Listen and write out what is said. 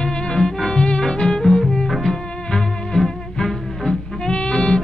(no speech)